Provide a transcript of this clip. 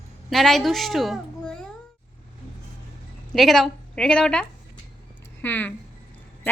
না রাই দুষ্টু। রেখে দাও, রেখে দাও ওটা। হুম।